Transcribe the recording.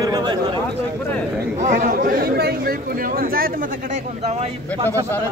पंचायत में तो कड़े कौन जावा।